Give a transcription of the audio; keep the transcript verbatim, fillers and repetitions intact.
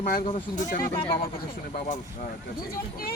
মায়ের কথা শুনতে চায় না, তখন বাবার কথা শুনে বাবার আহ, কাছে।